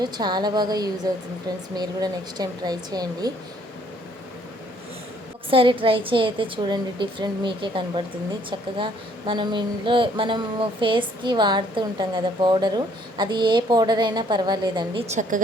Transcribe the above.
చాలా బాగా యూజ్ అవుతుంది ఫ్రెండ్స్. మీరు కూడా next time try చేయండి. ఒకసారి ట్రై అయితే చూడండి, డిఫరెంట్ మీకే కనబడుతుంది. చక్కగా మనం ఇంట్లో మనం ఫేస్కి వాడుతూ ఉంటాం కదా పౌడరు, అది ఏ పౌడర్ అయినా పర్వాలేదండి. చక్కగా.